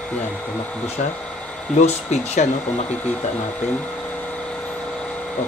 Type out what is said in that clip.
Yan, tumakbo siya. Low speed siya, no? Kung makikita natin.